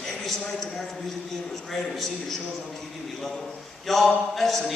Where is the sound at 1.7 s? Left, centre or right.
Centre.